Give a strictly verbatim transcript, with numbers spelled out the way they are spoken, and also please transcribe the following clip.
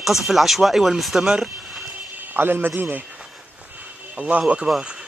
القصف العشوائي والمستمر على المدينة. الله أكبر.